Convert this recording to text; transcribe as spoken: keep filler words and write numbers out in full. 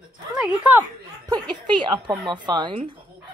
No, you can't put your feet up on my phone.